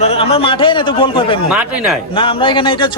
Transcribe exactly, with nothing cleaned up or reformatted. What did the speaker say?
আমরা মাঠে না তো গোল করে পাইমু। মাঠই নাই। না, আমরা এখানে এটা।